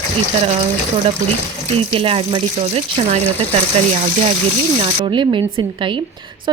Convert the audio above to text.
ಈ ಥರ ಸೋಡಾ ಪುಡಿ ಈ ರೀತಿ ಎಲ್ಲ ಆ್ಯಡ್ ಮಾಡಿ ತೊಳೆದ್ರೆ ಚೆನ್ನಾಗಿರುತ್ತೆ. ತರಕಾರಿ ಯಾವುದೇ ಆಗಿರಲಿ, not only ಮೆಣಸಿನ್ಕಾಯಿ. ಸೊ.